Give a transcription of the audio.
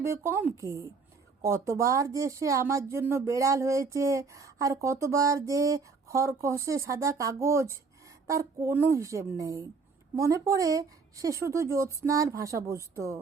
কম কি? কতবার যে সে আমার জন্য বেড়াল হয়েছে আর কতবার যে খরখসে সাদা কাগজ, তার কোনো হিসেব নেই। মনে পড়ে সে শুধু জ্যোৎস্নার ভাষা বুঝত।